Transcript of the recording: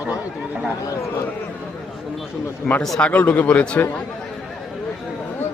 মাঠে ছাগল ঢুকে পড়েছে।